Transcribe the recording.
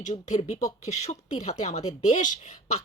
যুদ্ধের বিপক্ষে শক্তির হাতে আমাদের দেশ।